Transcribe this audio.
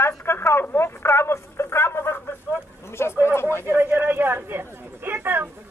Холмов, камовых высот около озера Вероярви. Это